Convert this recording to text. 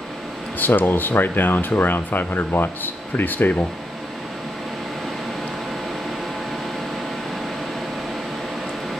Settles right down to around 500 watts, pretty stable.